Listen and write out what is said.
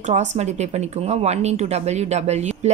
Cross multiply பண்ணிக்கோங்க. 1 into W W.